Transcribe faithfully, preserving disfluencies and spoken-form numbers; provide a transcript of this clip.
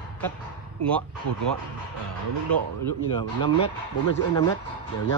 Cắt ngọn, cụt ngọn ở mức độ ví dụ như là năm mét, bốn mét rưỡi, năm mét đều nhau.